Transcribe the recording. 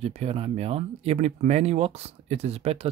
표현하면 even if many works, it is better.